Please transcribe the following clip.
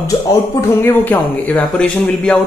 जो आउटपुट होंगे वो क्या होंगे? Evaporation will be.